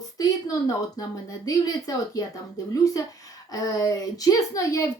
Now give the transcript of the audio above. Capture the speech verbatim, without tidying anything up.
Стидно, на, от на мене дивляться, от я там дивлюся. Е, чесно, я.